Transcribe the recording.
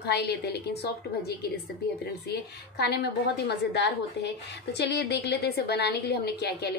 खा ही लेते हैं, लेकिन सॉफ्ट भजिए की रेसिपी है फ्रेंड्स, ये खाने में बहुत ही मज़ेदार होते हैं। तो चलिए देख लेते हैं इसे बनाने के लिए हमने क्या क्या लिया।